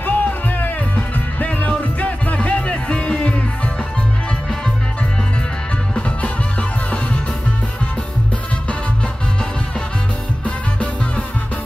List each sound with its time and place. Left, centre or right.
0.0 s music: left
5.9 s music: centre
10.4 s music: left